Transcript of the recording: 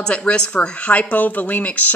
At risk for hypovolemic